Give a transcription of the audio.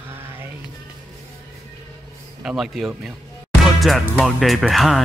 Unlike the oatmeal. Put that long day behind.